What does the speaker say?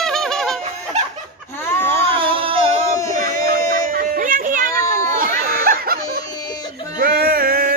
Hiyang-hiya naman siya.